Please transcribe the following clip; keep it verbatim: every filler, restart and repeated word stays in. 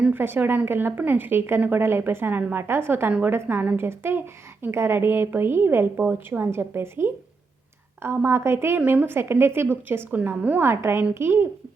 నేను ఫ్రెష్ అవ్వడానికి వెళ్ళినప్పుడు నేను శ్రీకర్ని కూడా లేపేశాను అనమాట. సో తను కూడా స్నానం చేస్తే ఇంకా రెడీ అయిపోయి వెళ్ళిపోవచ్చు అని చెప్పేసి. మాకైతే మేము second AC book చేసుకున్నాము ఆ ట్రైన్కి.